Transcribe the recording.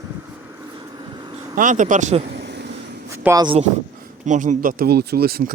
А тепер ще в пазл можна додати вулицю Лисенка.